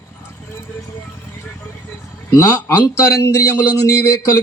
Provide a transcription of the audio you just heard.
నా అంతరింద్రియములను నీవే కలుగ.